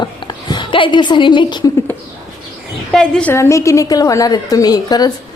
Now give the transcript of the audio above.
काही दिवसांनी मेकॅनिकल होणार आहेत तुम्ही खरंच.